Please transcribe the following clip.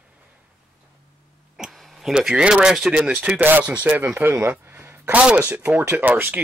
You know, if you're interested in this 2007 Puma, call us at